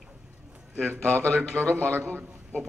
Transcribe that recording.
ఏ తాతలు ఎట్లారో మనకు ఓ.